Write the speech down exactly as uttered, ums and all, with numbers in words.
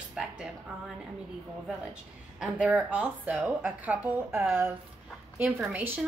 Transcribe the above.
Perspective on a medieval village. Um, there are also a couple of informational